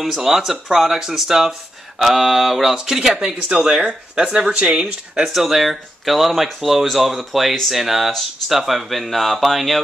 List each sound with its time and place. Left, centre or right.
0.2 s speech: centre
5.3 s speech: centre